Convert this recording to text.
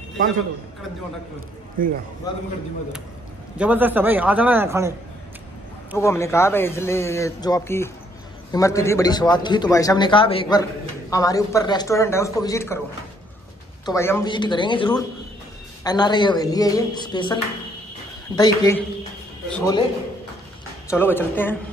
500 कर दूंगा डॉक्टर। ठीक है, बाद में कर दूंगा। जबरदस्त है भाई, आ जाना है खाने। तो हमने कहा भाई जले जो आपकी इमरती थी बड़ी स्वाद थी, तो भाई साहब ने कहा भाई एक बार हमारे ऊपर रेस्टोरेंट है उसको विजिट करो, तो भाई हम विजिट करेंगे ज़रूर। NRI हवेली है ये, स्पेशल दही के छोले। चलो भाई चलते हैं।